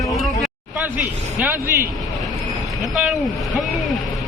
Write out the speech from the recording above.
81, 86, 91, 96.